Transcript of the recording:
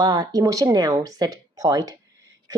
ว่า emotional set point.